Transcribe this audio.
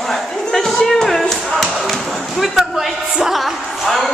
The shoes with the white socks.